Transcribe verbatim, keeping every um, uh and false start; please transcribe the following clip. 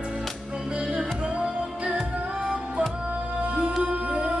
From being broken apart.